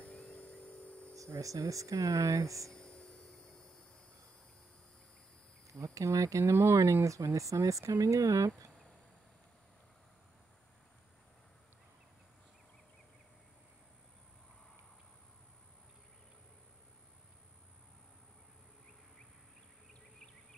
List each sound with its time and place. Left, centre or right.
0.0 s a sound: left
1.1 s speech: right
2.7 s hum: centre
6.0 s speech: right